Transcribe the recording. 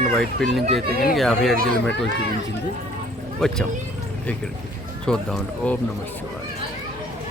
Whitefield నుంచి అయితే కనుక 57 కిలోమీటర్లు చూపించింది. వచ్చాం ఇక్కడికి చూద్దామని. ఓం నమః శివాయ.